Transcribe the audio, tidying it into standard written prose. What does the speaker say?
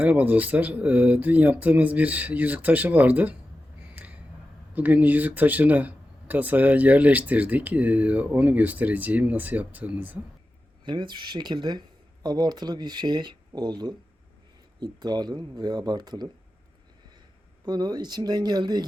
Merhaba dostlar. Dün yaptığımız bir yüzük taşı vardı. Bugün yüzük taşını kasaya yerleştirdik. Onu göstereceğim nasıl yaptığımızı. Evet, şu şekilde abartılı bir şey oldu. İddialı ve abartılı. Bunu içimden geldiği